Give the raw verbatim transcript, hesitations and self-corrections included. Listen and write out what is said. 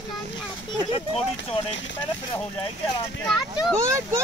बेटा थोड़ी चौड़ेगी पहले, फिर हो जाएगी आराम से। गुड।